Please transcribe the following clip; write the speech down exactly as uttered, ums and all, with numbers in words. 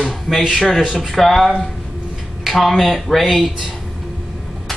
Make sure to subscribe, comment, rate.